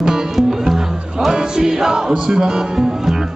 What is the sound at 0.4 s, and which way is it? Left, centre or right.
Music, centre.